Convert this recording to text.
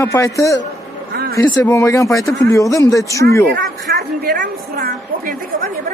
Payti, pensiya bo'lmagan payti pul yo'qda, bunday tushum yo'q. Қарз берам, мехӯрам. Бо пенсия.